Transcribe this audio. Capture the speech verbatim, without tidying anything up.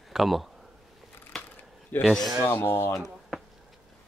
Come on. Yes. Come on.